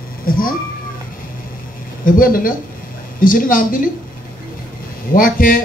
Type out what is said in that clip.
Ehe. Hebu endelea. 22. Wake.